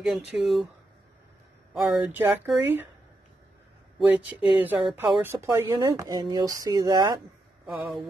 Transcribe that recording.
Into our Jackery, which is our power supply unit, and you'll see that.